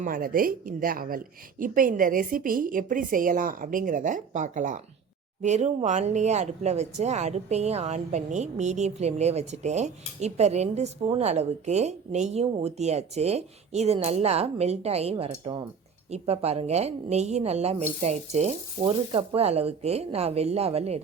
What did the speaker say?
ஆனது இந்த அவல். இப்போ இந்த ரெசிபி எப்படி செய்யலாம் அப்படிங்கிறத பார்க்கலாம். வெறும் வாணலியை அடுப்பில் வச்சு அடுப்பையும் ஆன் பண்ணி மீடியம் ஃப்ளேம்லேயே வச்சுட்டேன். இப்போ 2 ஸ்பூன் அளவுக்கு நெய்யும் ஊற்றியாச்சு. இது நல்லா மெல்ட் ஆகி வரட்டும். இப்போ பாருங்கள், நெய் நல்லா மெல்ட் ஆயிடுச்சு. 1 கப்பு அளவுக்கு நான் வெள்ளை அவல்.